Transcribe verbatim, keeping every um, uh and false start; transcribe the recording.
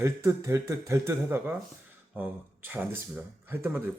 될 듯 될 듯 될 듯 하다가 어, 잘 안 됐습니다. 할 때마다.